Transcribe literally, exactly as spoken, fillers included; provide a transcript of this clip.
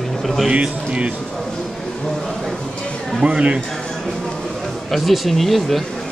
Не продаются? Есть, есть. Были. А здесь они есть, да?